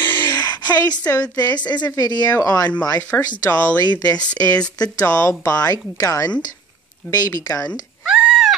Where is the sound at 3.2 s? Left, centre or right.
Left.